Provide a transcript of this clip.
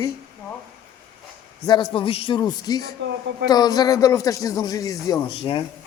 Zaraz po wyjściu ruskich, to żyrandolów też nie zdążyli zdjąć, nie?